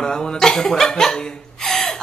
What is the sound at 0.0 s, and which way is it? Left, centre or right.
Speech, centre.